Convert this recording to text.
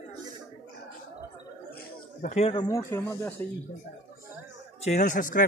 د خېټه موړ شو، ما بیا صحیح. چینل سبسکرایب.